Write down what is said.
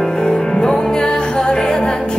Många har redan.